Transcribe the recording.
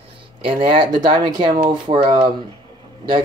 And the diamond camo for the